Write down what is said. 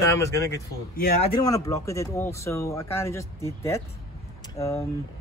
Time is gonna get full. Yeah, I didn't want to block it at all, so I kind of just did that.